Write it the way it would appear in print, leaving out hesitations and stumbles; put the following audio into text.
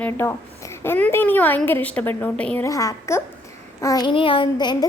കേട്ടോ. എനിക്ക് ഭയങ്കര ഇഷ്ടപ്പെട്ടു കേട്ടോ ഈ ഒരു ഹാക്ക്. ഇനി എന്റെ.